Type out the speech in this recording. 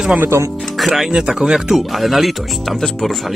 Mamy tą krainę taką jak tu, ale na litość. Tam też poruszali.